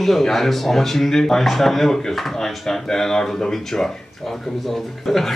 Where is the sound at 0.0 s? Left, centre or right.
Centre.